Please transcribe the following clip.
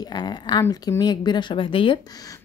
اعمل كمية كبيرة شبه ديت.